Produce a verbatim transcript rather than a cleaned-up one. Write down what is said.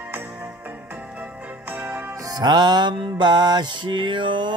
桟橋。